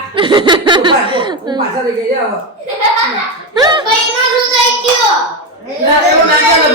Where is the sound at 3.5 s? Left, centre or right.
Centre.